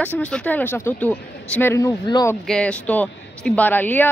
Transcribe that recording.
Φτάσαμε στο τέλος αυτού του σημερινού vlog στην παραλία.